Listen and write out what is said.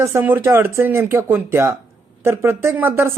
समोरच्या अडचणी नेमक्या कोणत्या? तर प्रत्येक मतदार